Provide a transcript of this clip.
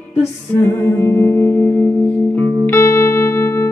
The sun.